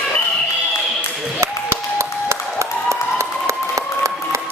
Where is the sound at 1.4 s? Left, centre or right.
Right.